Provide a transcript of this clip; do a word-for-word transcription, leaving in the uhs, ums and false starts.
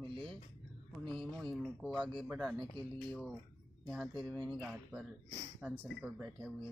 मिले, उन्हीं मुहिम को आगे बढ़ाने के लिए वो यहाँ त्रिवेणी घाट पर अनशन पर बैठे हुए।